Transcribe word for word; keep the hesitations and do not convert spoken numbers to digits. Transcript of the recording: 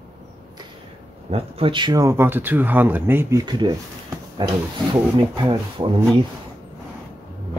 Not quite sure about the two hundred. Maybe you could uh, add a foaming pad for underneath.